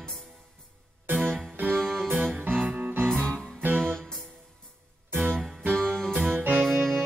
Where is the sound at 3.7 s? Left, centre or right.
Centre.